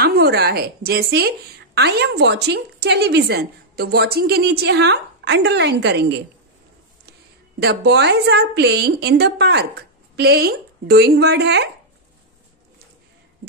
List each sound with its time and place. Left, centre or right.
0.0 s a woman's voice: right
7.6 s a woman's voice: right